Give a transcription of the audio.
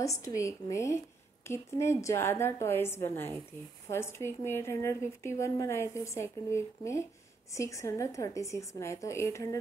First week में कितने ज़्यादा टॉयज़ बनाए थे? फर्स्ट वीक में 851 बनाए थे और सेकंड वीक में 636 बनाए। तो 800।